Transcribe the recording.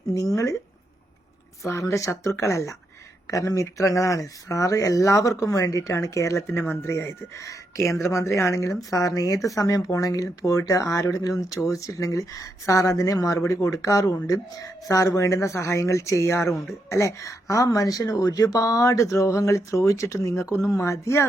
നിങ്ങൾ സാറിന്റെ ശത്രുക്കളല്ല, കാരണം മിത്രങ്ങളാണ്. സാറ് എല്ലാവർക്കും വേണ്ടിയിട്ടാണ് കേരളത്തിന്റെ മന്ത്രിയായത്. കേന്ദ്രമന്ത്രിയാണെങ്കിലും സാറിന് ഏത് സമയം പോകണമെങ്കിലും പോയിട്ട് ആരോടെങ്കിലും ഒന്ന് ചോദിച്ചിട്ടുണ്ടെങ്കിൽ സാർ അതിന് മറുപടി കൊടുക്കാറുമുണ്ട്. സാറ് വേണ്ടുന്ന സഹായങ്ങൾ ചെയ്യാറുമുണ്ട്, അല്ലേ? ആ മനുഷ്യന് ഒരുപാട് ദ്രോഹങ്ങൾ ദ്രോഹിച്ചിട്ട് നിങ്ങൾക്കൊന്നും മതിയാ.